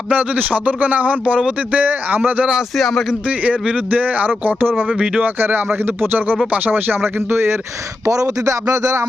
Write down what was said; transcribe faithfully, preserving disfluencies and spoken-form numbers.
আপনারা যদি সতর্ক না হন, পরবর্তীতে আমরা যারা আছি আমরা কিন্তু এর বিরুদ্ধে আরও কঠোরভাবে ভিডিও আকারে আমরা কিন্তু প্রচার করব। পাশাপাশি আমরা কিন্তু এর পরবর্তীতে আপনারা যারা।